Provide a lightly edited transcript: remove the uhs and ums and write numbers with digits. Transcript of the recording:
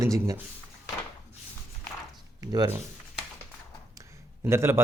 தெரிஞ்சுக்கங்க. இங்கே பாருங்க, இந்த இடத்துல.